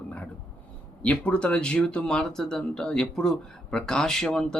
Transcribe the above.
ఉన్నాడు. ఎప్పుడు తన జీవితం మారుతుందంట, ఎప్పుడు ప్రకాశవంతంగా.